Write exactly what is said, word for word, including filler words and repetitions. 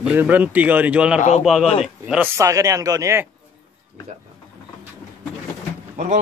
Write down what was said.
Berhenti kau ni jual narkoba kau ni. Ngeresahkan nian kau ni eh. Tidak, Pak.